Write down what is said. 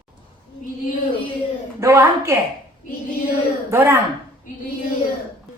With you. 너와 함께. With you. 너랑. With you.